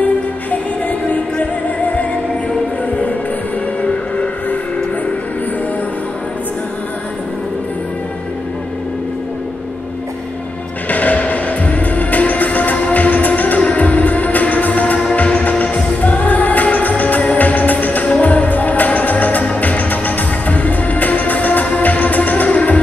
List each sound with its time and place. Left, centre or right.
0.0 s music: left
3.8 s music: left
10.9 s music: left